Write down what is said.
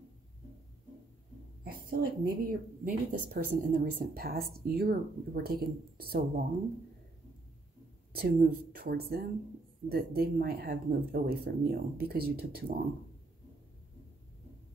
I feel like maybe this person in the recent past, you were taking so long to move towards them that they might have moved away from you because you took too long.